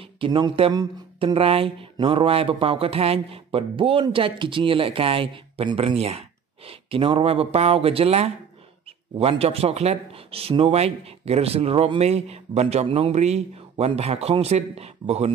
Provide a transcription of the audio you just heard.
Kinong tem tenrai nong ruai bapau kathan pat bon jat ki ching yela kai pen bernia. Kinong ruai bapau gejela Wan Job Soklet, Snow White, Gersil Robme, Ban Job Nongbri, Wan Bah Khongsit, Bahun.